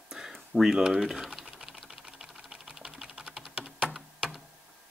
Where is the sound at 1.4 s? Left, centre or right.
Centre.